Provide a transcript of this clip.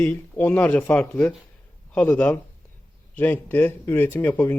Değil, onlarca farklı halıdan renkte üretim yapabilmek.